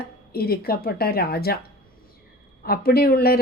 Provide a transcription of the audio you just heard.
ഇരിക്കപ്പെട്ട രാജ. അപ്പടിയുള്ള.